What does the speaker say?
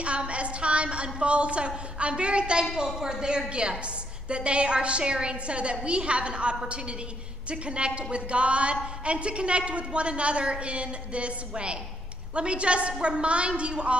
As time unfolds. So I'm very thankful for their gifts that they are sharing so that we have an opportunity to connect with God and to connect with one another in this way. Let me just remind you all.